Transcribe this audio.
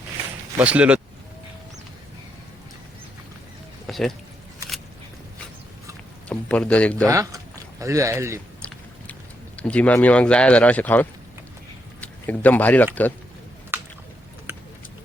बसलेलो असे जबरदस्त एकदम. हल्ली आहे, हल्ली. जिमा मी मग जाया जरा असे खाऊन एकदम भारी लागतात.